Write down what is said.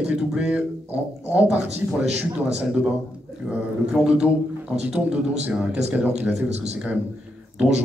Été doublé en partie pour la chute dans la salle de bain. Le plan de dos, quand il tombe de dos, c'est un cascadeur qui l'a fait parce que c'est quand même dangereux.